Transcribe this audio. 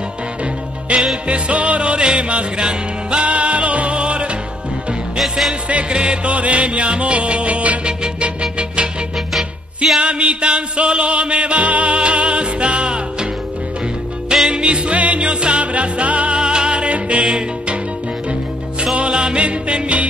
El tesoro de más gran valor es el secreto de mi amor. Si a mí tan solo me basta en mis sueños abrazarte, solamente en mi